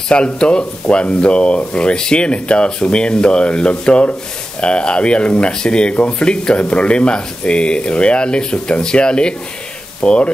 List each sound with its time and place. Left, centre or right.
0.1 s speech: centre